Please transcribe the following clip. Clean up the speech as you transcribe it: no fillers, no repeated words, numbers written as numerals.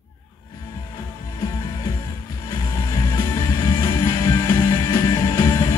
(no speech)